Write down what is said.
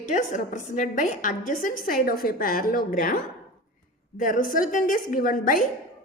It is represented by adjacent side of a parallelogram. The resultant is given by